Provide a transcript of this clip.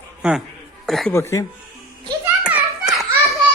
Ha, oku bakayım. Kitap.